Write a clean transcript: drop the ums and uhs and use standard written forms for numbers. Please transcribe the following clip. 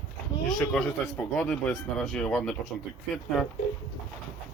Jeszcze korzystać z pogody, bo jest na razie ładny początek kwietnia.